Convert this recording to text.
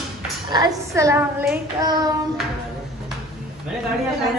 अस्सलाम वालेकुम।